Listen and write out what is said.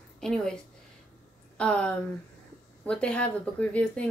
Anyways, what they have, the book review thing.